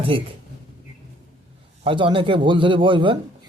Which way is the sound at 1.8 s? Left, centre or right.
Right.